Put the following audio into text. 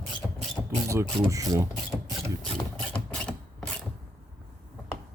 Тут закручуємо і тут.